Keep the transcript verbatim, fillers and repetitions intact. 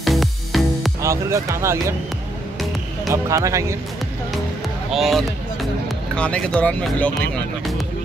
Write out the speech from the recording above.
आखिर का खाना आ गया, अब खाना खाएंगे और खाने के दौरान मैं व्लॉग नहीं बनाता।